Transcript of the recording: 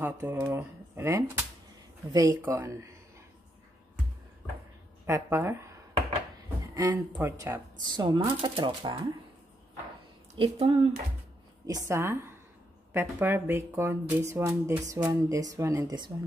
How to rin? Bacon, pepper, and pork chop. So mga katropa, itong isa, pepper, bacon, this one, this one, this one, and this one.